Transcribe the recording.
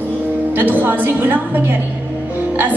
Tu dixwazî gulan bigerî. Ez.